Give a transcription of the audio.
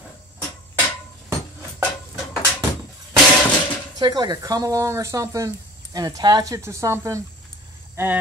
Take like a come along or something and attach it to something.